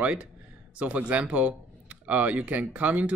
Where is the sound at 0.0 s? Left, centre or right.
Right.